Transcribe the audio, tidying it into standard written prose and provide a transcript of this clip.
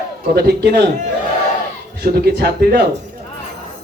কথা ঠিক কিনা? শুধু কি ছাত্রীরাও?